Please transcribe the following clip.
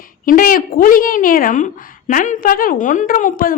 இன்றைய கூலிகை நேரம் நண்பகல் 1:30.